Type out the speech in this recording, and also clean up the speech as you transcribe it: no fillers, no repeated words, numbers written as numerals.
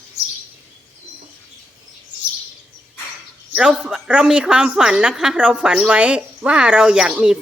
เรามีความฝันนะคะ เราฝันไว้ว่าเราอยากมี